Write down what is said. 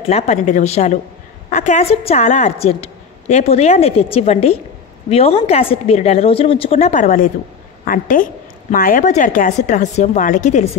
12 నిమిషాలు. ఆ క్యాసెట్ చాలా అర్జెంట్, రేపు ఉదయాన్నే తెచ్చివ్వండి. వ్యూహం క్యాసెట్ మీరు నెల రోజులు ఉంచుకున్నా పర్వాలేదు. అంటే మాయాబజార్ క్యాసెట్ రహస్యం వాళ్ళకి తెలిసింది.